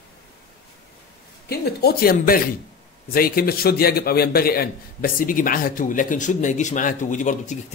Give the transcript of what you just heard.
كلمة ought ينبغي، زي كلمة should يجب أو ينبغي أن، بس بيجي معاها to، لكن should ما يجيش معاها to، ودي برضو بتيجي كتير.